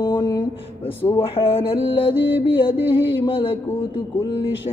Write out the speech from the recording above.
فسبحان الذي بيده ملكوت كل شيء.